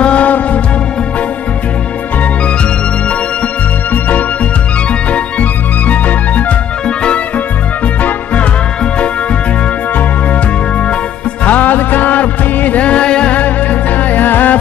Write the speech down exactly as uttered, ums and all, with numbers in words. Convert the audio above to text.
سبحانك ربي.